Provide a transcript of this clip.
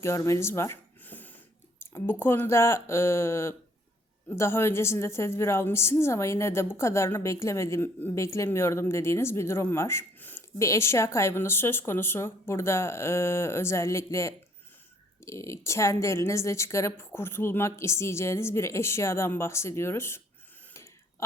Görmeniz var. Bu konuda daha öncesinde tedbir almışsınız ama yine de bu kadarını beklemiyordum dediğiniz bir durum var. Bir eşya kaybınız söz konusu. Burada özellikle kendi elinizle çıkarıp kurtulmak isteyeceğiniz bir eşyadan bahsediyoruz.